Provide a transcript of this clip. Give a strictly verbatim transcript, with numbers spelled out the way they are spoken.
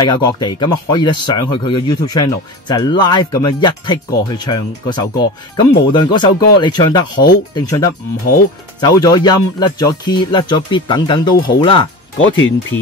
界各地，咁啊可以咧上去佢嘅 YouTube channel 就係 live 咁樣一 take 過去唱嗰首歌。咁無論嗰首歌你唱得好定唱得唔好，走咗音、甩咗 key、甩咗 beat 等等都好啦，嗰段片。